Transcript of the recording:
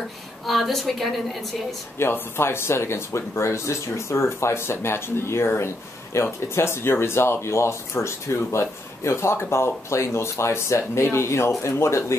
This weekend in NCAAs. Yeah, the 5-set against Wittenberg, it was just your third 5-set match of the year, and you know, it tested your resolve. You lost the first two, but you know, talk about playing those 5-set, and maybe you know, and what it leads.